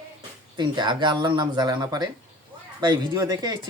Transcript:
তিনটা আগে আল্লাহর নাম জ্বালানা পারে বা এই ভিডিও দেখে।